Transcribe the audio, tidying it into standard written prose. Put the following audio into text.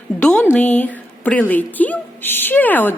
До них прилетів ще один.